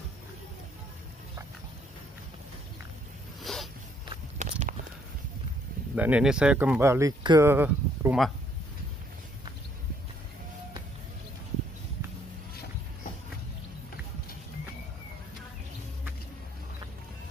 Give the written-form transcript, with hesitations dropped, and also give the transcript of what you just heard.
Dan ini saya kembali ke rumah.